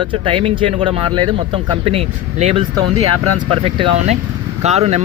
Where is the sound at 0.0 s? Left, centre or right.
Centre.